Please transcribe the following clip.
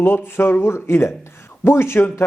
Server ile. Bu üç yöntem.